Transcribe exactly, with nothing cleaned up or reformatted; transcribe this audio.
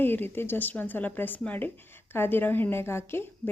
ಈ ರೀತಿ ಜಸ್ಟ್ ಒಂದು ಸಲ ಪ್ರೆಸ್ ಮಾಡಿ ಕಾದಿರೋ ಎಣ್ಣೆಗೆ ಹಾಕಿ.